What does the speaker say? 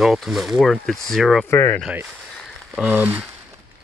Ultimate warmth, it's 0 Fahrenheit.